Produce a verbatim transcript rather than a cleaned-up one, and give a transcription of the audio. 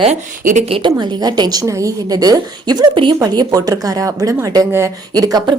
இதை கேட்ட மல்லிகா டென்ஷன் ஆகி, என்னது இவ்வளவு பெரிய பழிய போட்டிருக்காரா, விட மாட்டேங்க, இதுக்கப்புறம்.